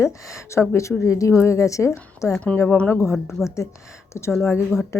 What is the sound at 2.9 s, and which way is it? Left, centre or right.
Speech, left.